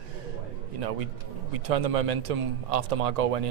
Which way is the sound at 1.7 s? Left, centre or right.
Right.